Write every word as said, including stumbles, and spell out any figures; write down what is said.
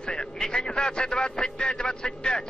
Механизация двадцать пять двадцать пять.